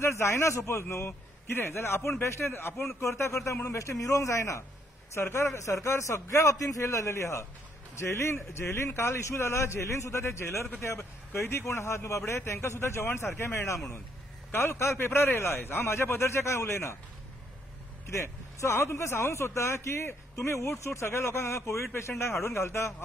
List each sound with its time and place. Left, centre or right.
0.0 s a man's voice: left
18.0 s a man's voice: left